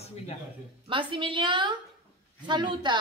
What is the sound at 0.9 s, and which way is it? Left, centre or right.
Speech, right.